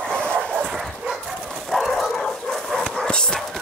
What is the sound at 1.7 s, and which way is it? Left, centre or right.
Bow-wow, centre.